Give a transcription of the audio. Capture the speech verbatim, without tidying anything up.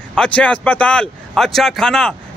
अच्छे अस्पताल, अच्छा खाना।